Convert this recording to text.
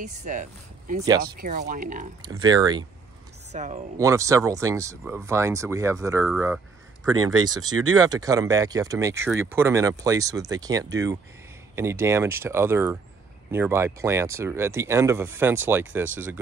Invasive in South Carolina. Very. So one of several things, vines that we have that are pretty invasive. So you do have to cut them back. You have to make sure you put them in a place where they can't do any damage to other nearby plants. At the end of a fence like this is a good